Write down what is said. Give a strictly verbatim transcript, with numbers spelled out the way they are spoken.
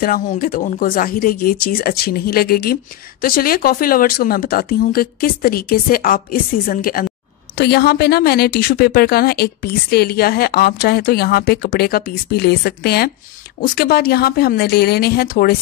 तरह होंगे तो उनको जाहिर है ये चीज़ अच्छी नहीं लगेगी। तो चलिए कॉफ़ी लवर्स को मैं बताती हूँ कि किस तरीके से आप इस सीज़न के अंदर, तो यहाँ पे ना मैंने टिश्यू पेपर का ना एक पीस ले लिया है, आप चाहे तो यहाँ पे कपड़े का पीस भी ले सकते हैं। उसके बाद यहाँ पे हमने ले लेने हैं थोड़े।